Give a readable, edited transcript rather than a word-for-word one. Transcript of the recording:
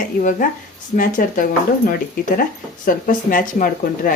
ಇವಾಗ ಸ್ಮ್ಯಾಚರ್ ತಗೊಂಡು ನೋಡಿ, ಈ ಥರ ಸ್ವಲ್ಪ ಸ್ಮ್ಯಾಚ್ ಮಾಡಿಕೊಂಡ್ರೆ.